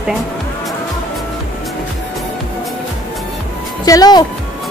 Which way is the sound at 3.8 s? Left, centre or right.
Centre.